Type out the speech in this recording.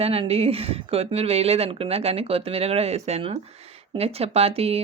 వేసానండి, కొత్తిమీర వేయలేదు అనుకున్నా కానీ కొత్తిమీర కూడా వేసాను. ఇంకా చపాతీ.